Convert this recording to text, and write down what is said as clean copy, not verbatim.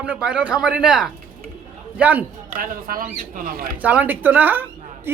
আপনি ভাইরাল খামারি না যান। তাহলে তো চালান টিকতো না ভাই। চালান টিকতো না। কি?